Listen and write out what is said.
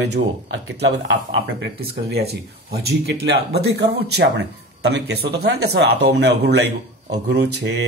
જુઓ, આ કેટલા બધા આપણે પ્રેક્ટિસ કરી રહ્યા છીએ. હજી કેટલા બધી કરવું જ છે આપણે. તમે કહેશો તો ખરા કે સર, આ તો અમને અઘરું લાગ્યું. અઘરું છે.